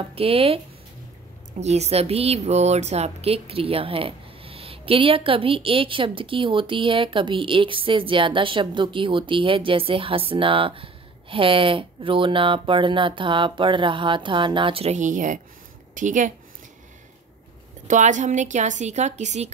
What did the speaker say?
आपके ये सभी वर्ड्स आपके क्रिया हैं। क्रिया कभी एक शब्द की होती है, कभी एक से ज़्यादा शब्दों की होती है, जैसे हंसना है, रोना, पढ़ना था, पढ़ रहा था, नाच रही है। ठीक है, तो आज हमने क्या सीखा? किसी।